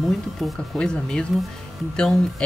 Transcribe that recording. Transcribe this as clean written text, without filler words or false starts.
Muito pouca coisa mesmo. Então,